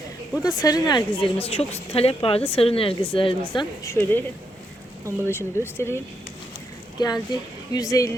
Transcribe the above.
Burada sarı nergizlerimiz. Çok talep vardı sarı nergizlerimizden. Şöyle ambalajını göstereyim. Geldi 150.